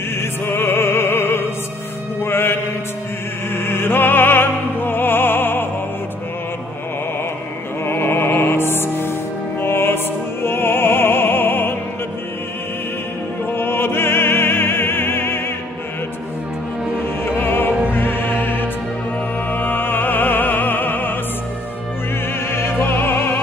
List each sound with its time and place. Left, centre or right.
0.2 s music: left
7.8 s music: left
13.5 s opera: left
17.2 s music: left
22.5 s music: left